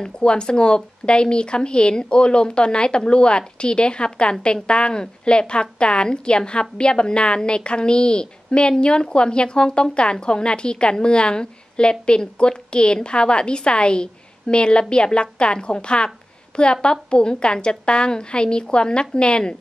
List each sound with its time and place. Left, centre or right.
0.0 s a woman's voice: left
16.7 s a woman's voice: left